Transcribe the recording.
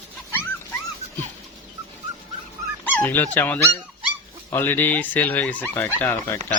এগুলো হচ্ছে আমাদের অলরেডি সেল হয়ে গেছে কয়েকটা, আর কয়েকটা।